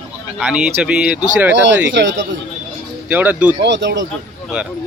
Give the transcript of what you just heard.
आणि हिचं बी दुसऱ्या वेतात? हो, दुसऱ्या येतातच. तेवढं दूध? हो, तेवढंच. बरं.